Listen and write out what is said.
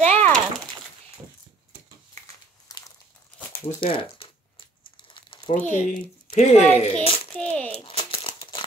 There. Who's that? Porky Pig. Porky Pig.